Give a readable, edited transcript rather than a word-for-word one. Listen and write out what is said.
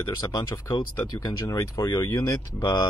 There's a bunch of codes that you can generate for your unit, but